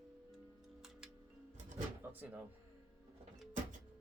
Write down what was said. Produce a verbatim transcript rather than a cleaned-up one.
박스에 나오고.